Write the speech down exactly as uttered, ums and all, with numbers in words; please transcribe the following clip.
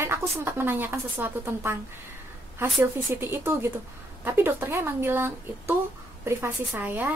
Aku sempat menanyakan sesuatu tentang hasil V C T itu gitu, tapi dokternya emang bilang itu privasi saya.